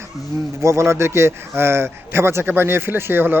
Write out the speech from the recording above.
বোলারদেরকে ভেবাচাকা বানিয়ে ফেলে, সে হলো।